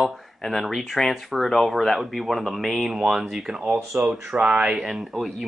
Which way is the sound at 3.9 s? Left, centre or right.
Right.